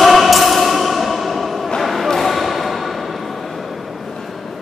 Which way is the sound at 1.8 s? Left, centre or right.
Centre.